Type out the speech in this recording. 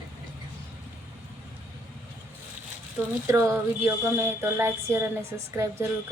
તો મિત્રો, વિડીયો ગમે તો લાઇક, શેર અને સબસ્ક્રાઈબ જરૂર.